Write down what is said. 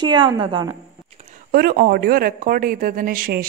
ചെയ്യാവുന്നതാണ്. ഒരു audio record ചെയ്തതിന് ശേഷം.